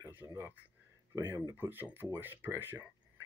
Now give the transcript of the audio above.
That's enough for him to put some force pressure.